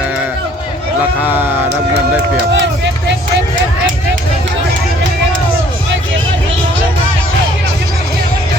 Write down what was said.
ราคาน้ำเงินได้เปรียบ